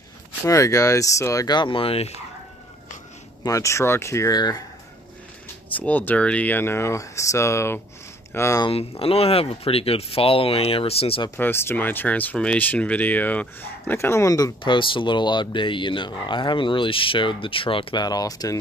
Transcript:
Alright guys, so I got my truck here. It's a little dirty, I know. So I know I have a pretty good following ever since I posted my transformation video, and I kind of wanted to post a little update, you know. I haven't really showed the truck that often.